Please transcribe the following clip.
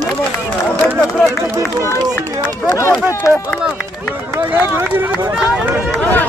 Bekle, bırak, çekil. Bekle, bekle.